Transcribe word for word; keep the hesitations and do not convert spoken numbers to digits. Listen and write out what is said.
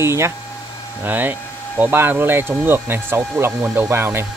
Nhá. Đấy, có ba relay chống ngược này, sáu tụ lọc nguồn đầu vào này.